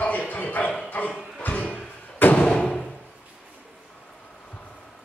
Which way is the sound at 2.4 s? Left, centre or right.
Centre.